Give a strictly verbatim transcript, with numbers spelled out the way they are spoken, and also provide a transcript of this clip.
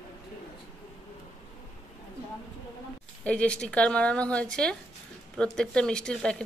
এই যে স্টিকার মারানো হয়েছে প্রত্যেকটা মিষ্টির প্যাকেট।